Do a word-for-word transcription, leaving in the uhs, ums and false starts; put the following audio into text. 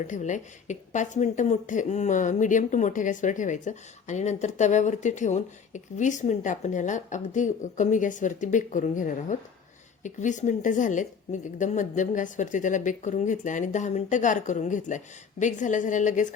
ठेवलं आहे. एक पाच मिनटं मोठे मीडियम टू मोठ्या गॅसवर ठेवायचं आणि नंतर तव्यावरती ठेवून एक वीस मिनटं आपण याला अगदी कमी गॅसवरती बेक करून घेणार आहोत. एक वीस मिनटं झालेत, मी एकदम मध्यम गॅसवरती त्याला बेक करून घेतलं आहे आणि दहा मिनटं गार करून घेतलं आहे. बेक झाल्या झाल्या लगेच.